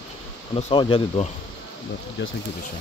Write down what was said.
ད་ལྟ་གསར་པ་རྒྱག་དེ་འདུག་ད་རྒྱག་ཚར་རྒྱུ་རེད་ཤག།